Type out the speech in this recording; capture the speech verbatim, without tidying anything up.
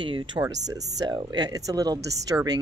To tortoises. So it's a little disturbing.